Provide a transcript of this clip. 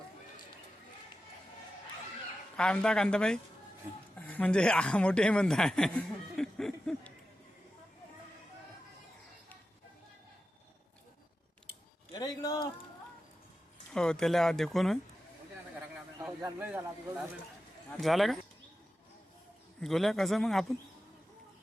काय म्हणता कांताबाई? म्हणजे मोठी आहे म्हणताय. हो, त्याला देखून होय. झालं का गोल्या? कसं मग आपण?